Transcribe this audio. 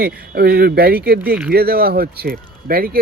Barricade দিয়ে ঘিরে দেওয়া হচ্ছে। ব্যারিকেড।